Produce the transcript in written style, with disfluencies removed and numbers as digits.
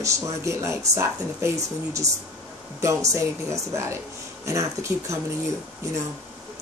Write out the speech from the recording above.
Or I get like slapped in the face when you just don't say anything else about it. And I have to keep coming to you, you know.